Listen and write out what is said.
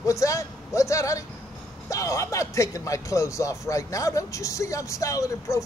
What's that? What's that, honey? No, I'm not taking my clothes off right now. Don't you see I'm styling and